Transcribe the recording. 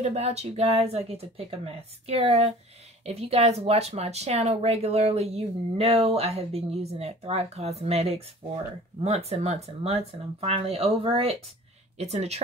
About you guys, I get to pick a mascara. If you guys watch my channel regularly, you know I have been using that Thrive Causmetics for months and months and months, and I'm finally over it. It's in the